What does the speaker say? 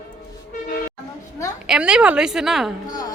এমনি ভালো হয়েছে না?